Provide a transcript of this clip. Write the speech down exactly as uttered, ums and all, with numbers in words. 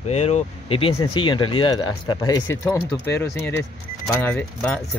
Pero es bien sencillo en realidad, hasta parece tonto, pero señores, van a ver, va, se